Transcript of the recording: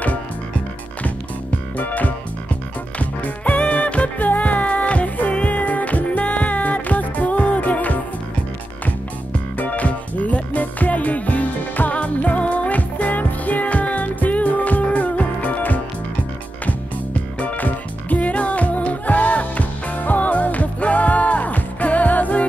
Everybody here tonight must boogie. Let me tell you, you are no exemption to the rule. Get on up on the floor, 'cause we